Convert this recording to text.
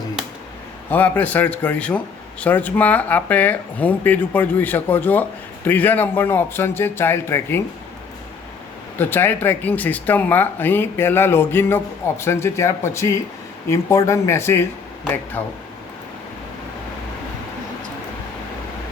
હવે આપણે સર્ચ કરીશું. સર્ચમાં આપણે હોમ પેજ ઉપર જોઈ શકો છો, ત્રીજા નંબરનો ઓપ્શન છે ચાઇલ્ડ ટ્રેકિંગ. તો ચાઇલ્ડ ટ્રેકિંગ સિસ્ટમમાં અહીં પહેલાં લોગિનનો ઓપ્શન છે, ત્યાર પછી important message. Back થાઓ.